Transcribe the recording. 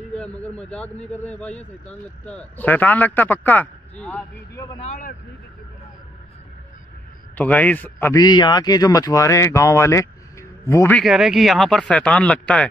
ठीक है, मगर मजाक नहीं कर रहे हैं भाई, ये शैतान लगता है। शैतान लगता है पक्का? वीडियो बना रहा है, ठीक है। तो गाइस अभी यहाँ के जो मछुआरे हैं गांव वाले, वो भी कह रहे हैं कि यहाँ पर शैतान लगता है।